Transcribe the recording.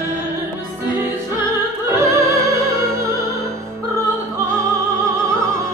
(no speech)